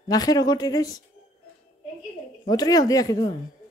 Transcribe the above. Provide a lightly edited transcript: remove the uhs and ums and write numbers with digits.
ნახე როგორ ტირის? მოტრიალდი აქ.